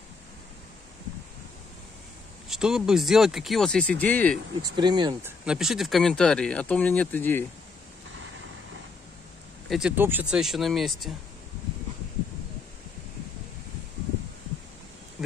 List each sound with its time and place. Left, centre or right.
2.4 s speech: centre
4.6 s speech: centre
5.4 s speech: centre
9.7 s speech: centre